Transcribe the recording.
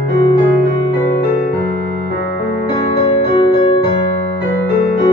(no speech)